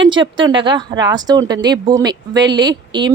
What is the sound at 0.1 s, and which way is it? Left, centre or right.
Speech, centre.